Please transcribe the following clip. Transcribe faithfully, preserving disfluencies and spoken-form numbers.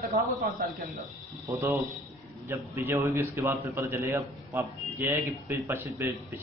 दिखाओगे पाँच साल के अंदर? वो तो जब विजय होगी उसके बाद फिर पता चलेगा। अब ये है कि पिछले।